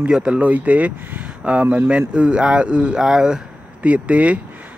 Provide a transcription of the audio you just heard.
យកទៅលុយទេ មិនមែនអឺអើអឺអើទៀតទេ។